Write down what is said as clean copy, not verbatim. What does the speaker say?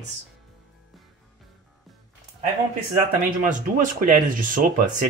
Aí vamos precisar também de umas 2 colheres de sopa,